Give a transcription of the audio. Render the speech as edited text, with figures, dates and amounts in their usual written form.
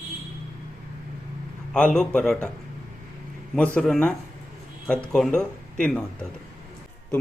ಆಲೂ ಪರೋಟ ಮೊಸರನ್ನ ಹತ್ಕೊಂಡು ತಿನ್ನುವಂಥದ್ದು.